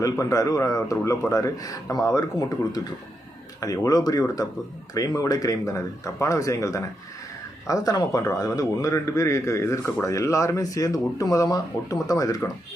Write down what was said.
ஊழல் பண்ணுறாரு, ஒருத்தர் உள்ளே போகிறாரு, நம்ம அவருக்கும் முட்டு கொடுத்துட்ருக்கோம். அது எவ்வளோ பெரிய ஒரு தப்பு. கிரைமை விட கிரைம் தானே அது, தப்பான விஷயங்கள் தானே. அதை தான் நம்ம பண்ணுறோம். அது வந்து 1-2 பேர் எதிர்க்கக்கூடாது, எல்லாருமே சேர்ந்து ஒட்டுமொத்தமாக எதிர்க்கணும்.